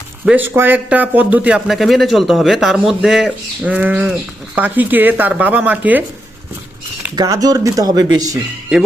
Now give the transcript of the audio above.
বেশ কয়েকটা পদ্ধতি আপনাকে মেনে চলতে হবে। তার মধ্যে পাখিকে তার বাবা মাকে গাজর দিতে হবে বেশি।